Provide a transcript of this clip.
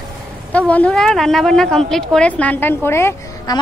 তো বন্ধুরা, রান্নাবান্না কমপ্লিট করে স্নান টান করে আমার।